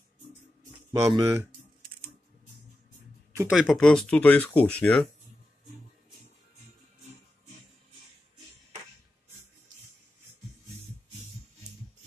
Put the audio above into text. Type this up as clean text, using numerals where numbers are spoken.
Mamy. Tutaj po prostu to jest kurz, nie?